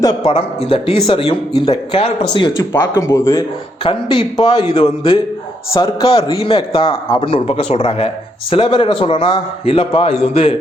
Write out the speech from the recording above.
இந்த படம் இந்த டீசரையும் இந்த கேரக்டர்ஸையும் வச்சு பார்க்கும்போது கண்டிப்பாக இது வந்து சர்க்கார் ரீமேக் தான் அப்படின்னு ஒரு பக்கம் சொல்கிறாங்க. சில பேர் என்ன சொல்கிறாங்கன்னா, இல்லைப்பா இது வந்து